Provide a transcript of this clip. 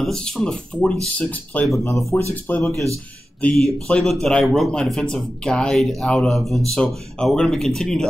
This is from the 46 playbook. Now, the 46 playbook is the playbook that I wrote my defensive guide out of, and so we're going to be continuing to